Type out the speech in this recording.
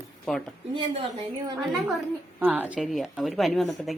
പോട്ടെ. ഇനി എന്ത് പറഞ്ഞ? ഇനി വണ്ണം കുറഞ്ഞു. ആ ശരിയാ, ഒരു പനി വന്നപ്പോഴത്തേക്ക്.